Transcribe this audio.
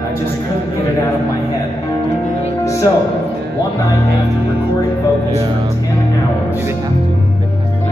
I just couldn't get it out of my head. So, one night after recording vocals for 10 hours, Do they have to? They have to.